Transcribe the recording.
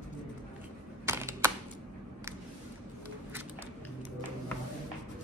(no speech)